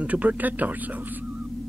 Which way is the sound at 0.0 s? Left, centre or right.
Right.